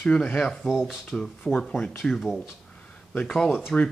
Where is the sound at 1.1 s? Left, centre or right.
Centre.